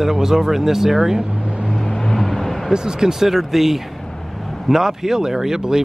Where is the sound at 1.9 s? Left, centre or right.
Centre.